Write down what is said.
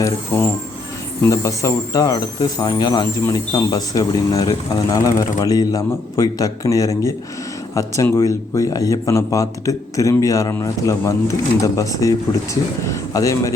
இருக்கும். இந்த பஸ்ஸை விட்டால் அடுத்து சாயங்காலம் 5 மணிக்கு தான் பஸ்ஸு அப்படின்னாரு. அதனால் வேறு வழி இல்லாமல் போய் டக்குன்னு இறங்கி அச்சன்கோவில் போய் ஐயப்பனை பார்த்துட்டு திரும்பி அரை மணி நேரத்தில் வந்து இந்த பஸ்ஸையே பிடிச்சி அதே மாதிரி.